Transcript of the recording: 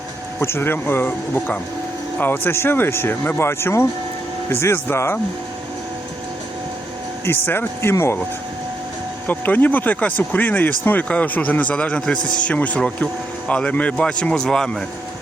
По чотирьом бокам. А оце ще вище ми бачимо звізда і серп, і молот. Тобто нібито якась Україна існує, каже, що вже незалежна 30 з чимось років, але ми бачимо з вами.